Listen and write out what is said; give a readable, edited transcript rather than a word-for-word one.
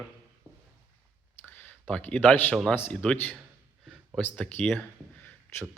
Так, і далі у нас ідуть ось такі.